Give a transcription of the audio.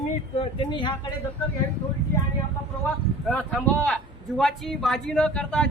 त्यांनी ह्याकडे दखल घ्यावी थोडीशी आणि आपला प्रवास थांबवावा. जीवाची बाजी न करता.